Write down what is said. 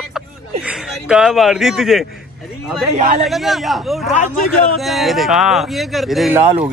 कहाँ मार दी तुझे? अबे यहाँ लगी है, यहाँ। लोग ड्रामा करते हैं। ये देख। हाँ। लोग ये करते हैं। ये देख, लाल हो।